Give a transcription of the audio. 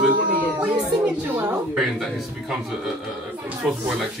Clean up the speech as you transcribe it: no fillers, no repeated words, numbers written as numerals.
What are you singing, Joel? Praying that he becomes a responsible boy like.